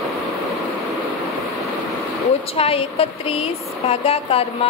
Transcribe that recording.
ઓછા 31 ભાગાકારમાં.